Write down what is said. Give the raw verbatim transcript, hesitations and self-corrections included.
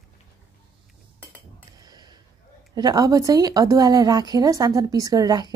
र अब चाहिँ अदुवालाई राखेर सानो सानो पिस गरेर राखेर।